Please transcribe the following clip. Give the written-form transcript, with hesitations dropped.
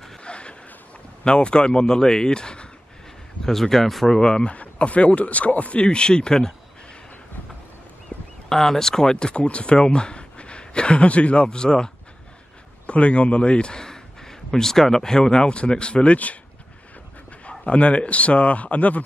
Now I've got him on the lead, because we're going through a field that's got a few sheep in, and it's quite difficult to film because he loves pulling on the lead. We're just going uphill now to the next village, and then it's another